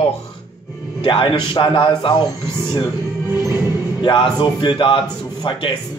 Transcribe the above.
Auch. Der eine Stein da ist auch ein bisschen... Ja, so viel dazu. Vergessen.